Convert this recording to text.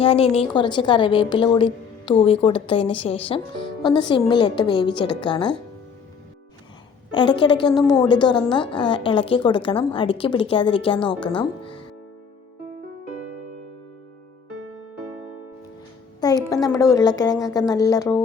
ഞാനിനി കുറച്ച് കറിവേപ്പില കൂടി തൂവി കൊടുത്തതിന് ശേഷം ഒന്ന് സിമ്മിലിട്ട് വേവിച്ചെടുക്കുകയാണ്. ഇടയ്ക്കിടയ്ക്കൊന്ന് മൂടി തുറന്ന് ഇളക്കി കൊടുക്കണം, അടുക്കി പിടിക്കാതിരിക്കാൻ നോക്കണം. ഇപ്പം നമ്മുടെ ഉരുളക്കിഴങ്ങൊക്കെ നല്ല.